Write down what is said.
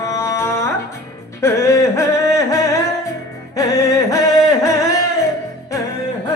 Hey, hey, hey, hey, hey, hey.